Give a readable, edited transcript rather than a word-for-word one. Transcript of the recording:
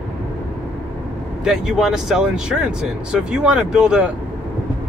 that you want to sell insurance in. So if you want to build a